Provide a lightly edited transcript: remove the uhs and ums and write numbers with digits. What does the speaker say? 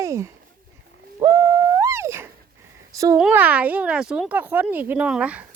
ย อุ้ย สูงหลายอยู่นะ สูงกว่าคนอีกพี่น้องละ